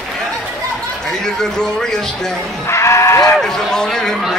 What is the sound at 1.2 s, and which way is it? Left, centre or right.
Speech, centre.